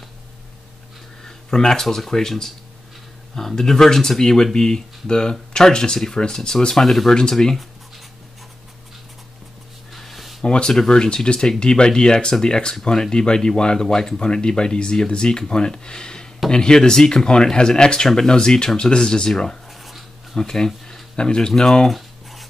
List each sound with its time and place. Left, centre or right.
1.2 s speech: centre
9.9 s a sound: centre
10.4 s speech: left
10.7 s speech: centre
11.0 s speech: left
19.7 s dog: centre
20.3 s speech: centre
21.8 s a sound: centre